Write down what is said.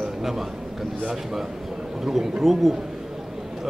Nama, kandidatima u drugom krugu.